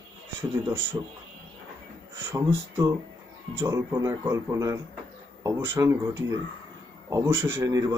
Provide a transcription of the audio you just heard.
শুধু দর্শক, সমস্ত জল্পনা কল্পনার অবসান ঘটিয়ে অবশেষে নির্বাচন।